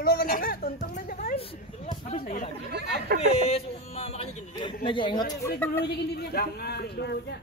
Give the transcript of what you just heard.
Lo menang tuntung aja main. Habis aja. Habis, makanya gini. Nah, ingat. Dulu aja gini dia. Jangan. Dulu aja.